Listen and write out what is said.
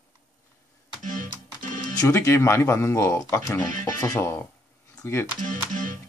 GOD 게임 많이 받는 거 밖에는 없어서 그게.